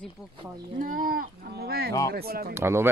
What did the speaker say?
Si può cogliere. No, a novembre si coglie. A novembre.